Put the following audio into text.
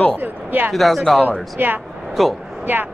Cool. Suit. Yeah. $2,000. Yeah. Cool. Yeah.